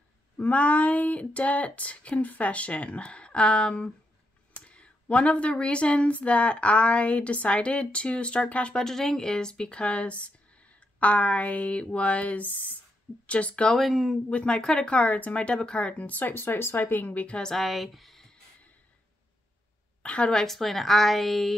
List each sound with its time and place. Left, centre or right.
0.4 s speech: left
8.8 s speech: centre
13.7 s a woman's voice: centre
14.3 s speech: centre
17.4 s a woman's voice: centre
20.0 s a woman's voice: centre
20.3 s a woman's voice: centre